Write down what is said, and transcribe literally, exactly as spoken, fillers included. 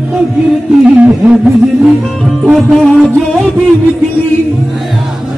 तो गिरती है बिजली, अदा जो भी निकली।